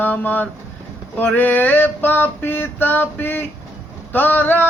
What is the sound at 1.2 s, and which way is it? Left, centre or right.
Male singing, left.